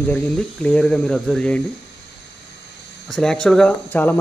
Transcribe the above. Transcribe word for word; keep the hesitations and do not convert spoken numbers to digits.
జరిగింది. క్లియర్గా మీరు అబ్జర్వ్ చేయండి. అసలు యాక్చువల్గా చాలా.